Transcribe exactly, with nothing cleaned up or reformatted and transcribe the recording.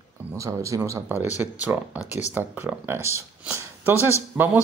Vamos a ver si nos aparece Chrome. Aquí está Chrome, eso. Entonces vamos.